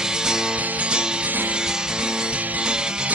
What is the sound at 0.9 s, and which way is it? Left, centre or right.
Music, right.